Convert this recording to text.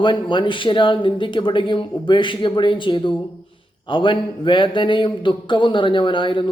അവൻ മനുഷ്യരാൽ നിന്ദിക്കപ്പെടുകയും ഉപേക്ഷിക്കപ്പെടുകയും ചെയ്തു. അവൻ വേദനയും ദുഃഖവും നിറഞ്ഞവനായിരുന്നു.